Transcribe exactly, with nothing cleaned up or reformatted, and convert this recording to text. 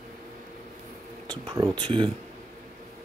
To Pro two.